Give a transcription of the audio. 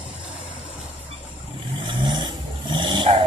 (no speech)